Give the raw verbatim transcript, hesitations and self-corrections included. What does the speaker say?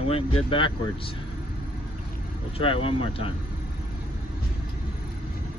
It went good backwards. We'll try it one more time.